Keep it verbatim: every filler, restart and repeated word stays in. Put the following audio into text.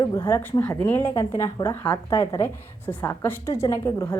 ಗೃಹಲಕ್ಷ್ಮಿ ಹದಿನೇಳನೇ ಕಂತಿನ ಕೂಡ ಹಾಕ್ತಾ ಇದ್ದಾರೆ. ಸೊ ಸಾಕಷ್ಟು ಜನಕ್ಕೆ ಗೃಹ.